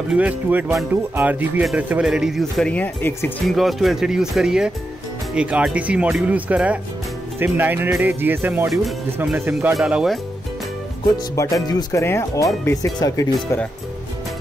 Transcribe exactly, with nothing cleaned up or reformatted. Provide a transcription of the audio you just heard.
W S two eight one two R G B addressable L E Ds use करी हैं, एक sixteen cross two L C D use करी है, एक R T C module use करा है, SIM nine hundred A G S M module जिसमें हमने सिम कार्ड डाला हुआ है, कुछ बटन यूज़ करे हैं और basic circuit use करा है।